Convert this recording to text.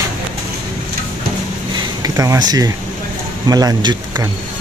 Kita masih melanjutkan.